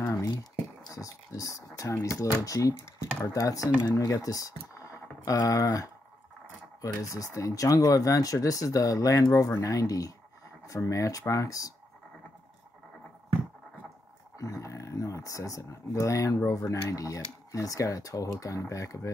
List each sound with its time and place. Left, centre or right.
0.0 s speech: left
14.3 s speech: left